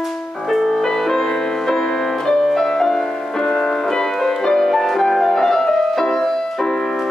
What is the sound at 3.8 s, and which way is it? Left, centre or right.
Music, centre.